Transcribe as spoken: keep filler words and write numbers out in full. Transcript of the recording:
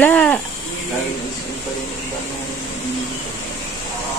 Wala. Lagi S M pa rin yung bango.